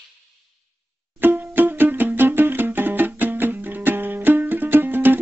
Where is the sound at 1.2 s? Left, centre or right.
Right.